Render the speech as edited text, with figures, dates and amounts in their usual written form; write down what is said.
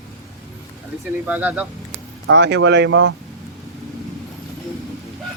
Alisin yung baga daw. Ah, hiwalay mo.